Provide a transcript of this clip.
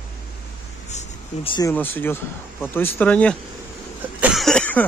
Алексей у нас идет по той стороне.